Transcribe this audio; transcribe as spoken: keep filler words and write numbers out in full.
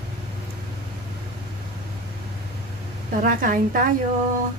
Tara, kain tayo!